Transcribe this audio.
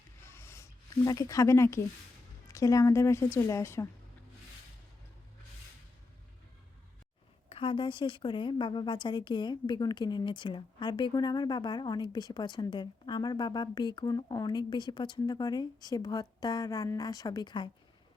তোমরা কি খাবে নাকি? খেলে আমাদের বাসায় চলে আসো। খাওয়া দাওয়া শেষ করে বাবা বাজারে গিয়ে বেগুন কিনে এনেছিল। আর বেগুন আমার বাবার অনেক বেশি পছন্দের। আমার বাবা বেগুন অনেক বেশি পছন্দ করে, সে ভর্তা রান্না সবই খায়।